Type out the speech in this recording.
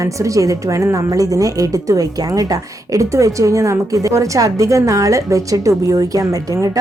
Transfer ചെയ്തിട്ട് വേണം നമ്മളിതിനെ എടുത്തു വയ്ക്കാൻ കേട്ടോ. എടുത്തു വെച്ച് കഴിഞ്ഞാൽ നമുക്കിത് കുറച്ചധികം നാൾ വെച്ചിട്ട് ഉപയോഗിക്കാൻ പറ്റും കേട്ടോ.